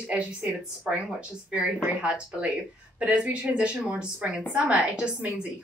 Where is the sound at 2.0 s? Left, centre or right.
Centre.